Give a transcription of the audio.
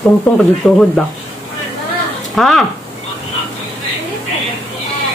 Tungtong pa tuhod ba? Ha?